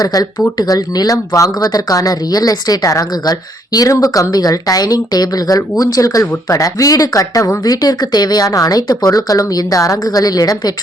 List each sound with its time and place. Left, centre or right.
0.0 s speech: left